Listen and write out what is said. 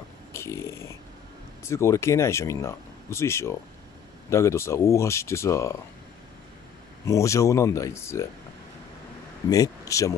つうか俺毛ないでしょ、みんな。薄いっしょ。だけどさ、大橋ってさ、もじゃおなんだ、あいつ。めっちゃも